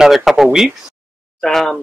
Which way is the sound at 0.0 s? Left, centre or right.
Centre.